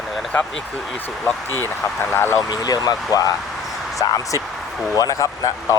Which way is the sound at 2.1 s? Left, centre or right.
Left.